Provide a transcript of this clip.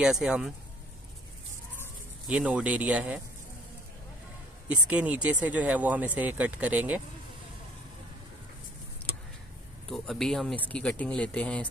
से हम ये नोड एरिया है, इसके नीचे से जो है वो हम इसे कट करेंगे। तो अभी हम इसकी कटिंग लेते हैं।